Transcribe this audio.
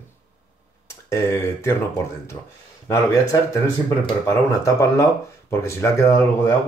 tierno por dentro. Nada, lo voy a echar, tener siempre preparado una tapa al lado, porque si le ha quedado algo de agua,